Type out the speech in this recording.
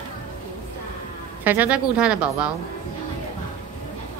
乔乔在顾他的宝宝。